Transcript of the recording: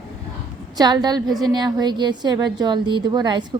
চাল ডাল ভেজে নেওয়া হয়ে গিয়েছে, এবার জল দিয়ে দেবো। রাইস।